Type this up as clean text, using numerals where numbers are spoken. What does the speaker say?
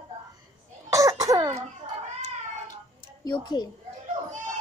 UK.